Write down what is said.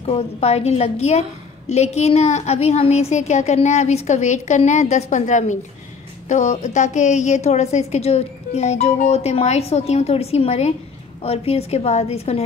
को पायोडीन लग गया है, लेकिन अभी हमें इसे क्या करना है, अभी इसका वेट करना है 10-15 मिनट, तो ताकि ये थोड़ा सा इसके जो वो होते हैं माइट्स होती हैं वो थोड़ी सी मरें, और फिर उसके बाद इसको।